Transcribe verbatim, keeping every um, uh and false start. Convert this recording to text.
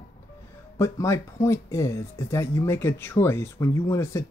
But my point is, is that you make a choice when you want to sit.